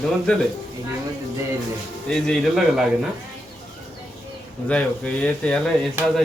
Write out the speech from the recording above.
এটার মধ্যে দিলে এটার মধ্যে দিলে। এই যে এটা লাগে লাগে না। যাই হোক, এতে এলে এসা যায়।